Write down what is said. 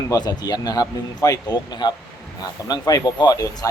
บ่เสถียรนะครับหนึ่งไฟตกนะครับกำลังไฟบ่พอเดินสาย